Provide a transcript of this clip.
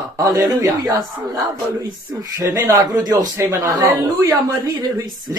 Aleluia. Aleluia, slavă lui Iisus. Șemena grudio semena. Aleluia, mărire lui Iisus.